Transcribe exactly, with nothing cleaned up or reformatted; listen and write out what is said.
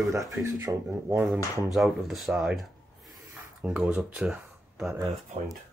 With that piece of trunking, one of them comes out of the side and goes up to that earth point.